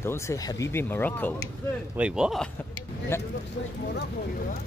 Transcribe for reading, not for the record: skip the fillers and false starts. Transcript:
Don't say Habibi Morocco. Wait, what?